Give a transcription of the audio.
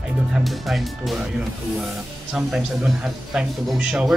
I don't have the time to, sometimes I don't have time to go shower.